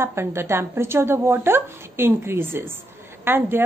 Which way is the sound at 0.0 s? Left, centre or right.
Right.